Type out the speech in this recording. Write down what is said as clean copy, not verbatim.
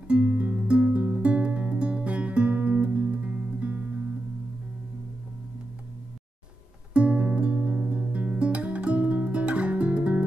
(no speech)